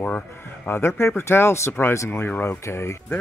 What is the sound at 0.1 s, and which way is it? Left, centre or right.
Speech, left.